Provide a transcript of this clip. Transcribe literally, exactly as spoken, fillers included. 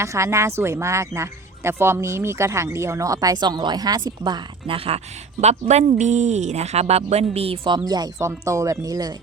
นะคะหน้าสวยมากนะ แต่ฟอร์มนี้มีกระถางเดียวเนาะเอาไป สองร้อยห้าสิบ บาทนะคะบับเบิลบีนะคะบับเบิลบีฟอร์มใหญ่ฟอร์มโตแบบนี้เลย